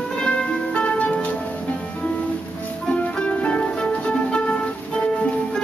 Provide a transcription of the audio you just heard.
(no speech)